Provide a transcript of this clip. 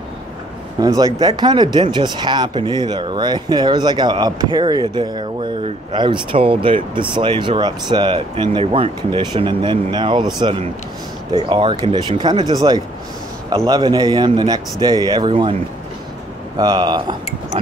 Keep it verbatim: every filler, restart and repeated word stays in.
And it's like, that kind of didn't just happen either, right? There was like a, a period there where I was told that the slaves were upset and they weren't conditioned, and then now all of a sudden they are conditioned. Kind of just like eleven A M the next day, everyone uh,